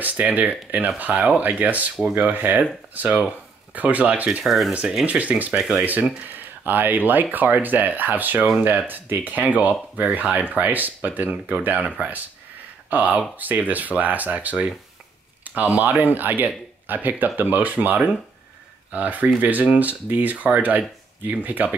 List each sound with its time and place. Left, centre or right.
0.0 s speech: right
4.4 s speech: centre
5.0 s speech: right
6.6 s speech: right
15.4 s a sound: right
15.8 s speech: right